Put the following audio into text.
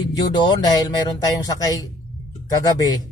Video doon dahil mayroon tayong sakay kagabi.